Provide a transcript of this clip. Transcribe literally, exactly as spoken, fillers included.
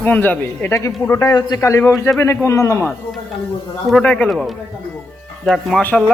মন যাবে। এটা কি পুরোটাই হচ্ছে কালীবাউস যাবে নাকি অন্যান্য মাছ? পুরোটাই কালীবাউস। যাক মাশাল্লাহ।